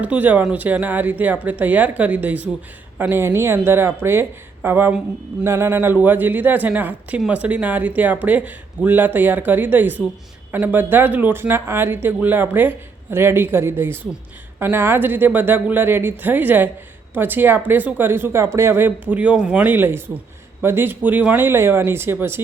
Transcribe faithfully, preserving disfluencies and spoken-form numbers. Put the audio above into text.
કરતું જવાનું છે અને આ રીતે આપણે તૈયાર કરી દઈશું. અને એની અંદર આપણે આવા નાના નાના લુવા જે લીધા છે એને હાથથી મસળીને આ રીતે આપણે ગુલ્લા તૈયાર કરી દઈશું અને બધા જ લોટના આ રીતે ગુલ્લા આપણે રેડી કરી દઈશું. અને આ જ રીતે બધા ગુલ્લા રેડી થઈ જાય પછી આપણે શું કરીશું કે આપણે હવે પૂરીઓ વણી લઈશું. બધી જ પૂરી વણી લેવાની છે પછી.